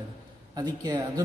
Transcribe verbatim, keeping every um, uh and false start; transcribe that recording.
ಅದಕ್ಕೆ ಅದು.